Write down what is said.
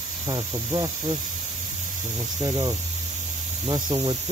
Time for breakfast. So instead of messing with